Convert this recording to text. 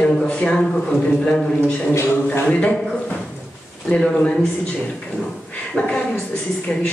Fianco a fianco contemplando l'incendio lontano, ed ecco le loro mani si cercano. Makarios si schiarisce.